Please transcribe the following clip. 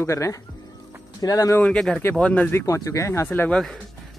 कर रहे हैं। फिलहाल हम लोग उनके घर के बहुत नज़दीक पहुंच चुके हैं। यहाँ से लगभग